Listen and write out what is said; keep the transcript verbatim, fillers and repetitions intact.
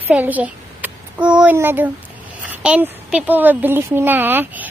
Fail hoise. Kun na do. And people will believe me na.